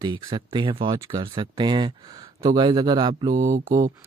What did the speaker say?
देख सकते हैं, वॉच कर सकते हैं। तो गाइज़ अगर आप लोगों को